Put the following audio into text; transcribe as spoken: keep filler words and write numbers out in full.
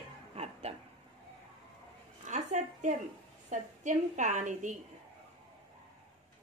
అర్థం. అసత్యం సత్యం కానిది.